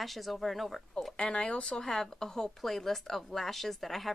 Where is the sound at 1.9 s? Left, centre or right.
Left.